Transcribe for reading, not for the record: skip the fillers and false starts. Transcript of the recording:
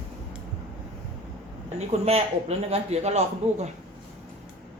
อันนี้คุณแม่อบแล้วนะคะ เดี๋ยวก็รอคุณลูกก่อน